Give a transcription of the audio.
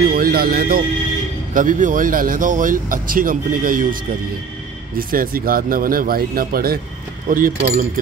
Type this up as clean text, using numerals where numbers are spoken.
Oil डालना है तो कभी भी ऑयल डालना है तो ऑयल अच्छी कंपनी का यूज़ करिए, जिससे ऐसी गाद ना बने, वाइट ना पड़े और ये प्रॉब्लम।